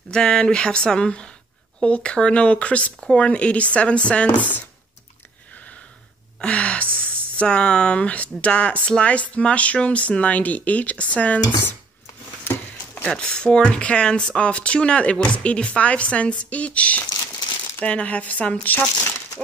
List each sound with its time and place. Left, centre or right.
0.1 s speech: centre
6.4 s speech: left
12.9 s speech: centre; by 18.8 s left